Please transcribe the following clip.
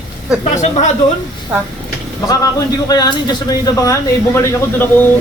Taas ang baha doon. Ah. Baka kako hindi ko kayanin dyan sa may labangan. Eh, bumalik ako doon ako.